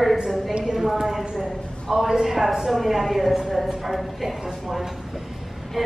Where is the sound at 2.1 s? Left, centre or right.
Centre.